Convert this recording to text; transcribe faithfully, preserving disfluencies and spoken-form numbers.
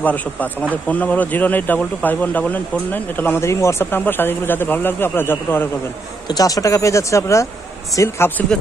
বারোশো পাঁচ। আমাদের ফোন নাম্বার হলো zero eight double two five one double nine four nine. এটা হলো আমাদের imo WhatsApp number. শাড়িগুলো যাতে ভালো লাগবে আপনারা ঝটপট অর্ডার করবেন। তো চারশো টাকা পেয়ে যাচ্ছে আপনারা সিল্ক, হাফ সিল্কের।